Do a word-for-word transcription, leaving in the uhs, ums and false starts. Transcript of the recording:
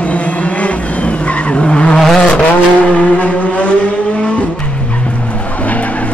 (no speech)